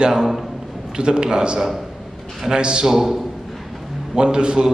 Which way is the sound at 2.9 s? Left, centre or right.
Centre.